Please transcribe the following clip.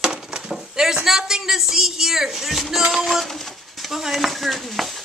There's nothing to see here. There's no one behind the curtain.